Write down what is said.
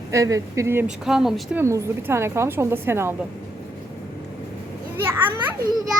Evet, biri yemiş kalmamış değil mi muzlu? Bir tane kalmış, onu da sen aldın. Ama.